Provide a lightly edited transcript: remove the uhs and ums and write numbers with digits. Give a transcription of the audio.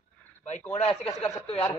भाई कौन है, ऐसे कैसे कर सकते हो यार?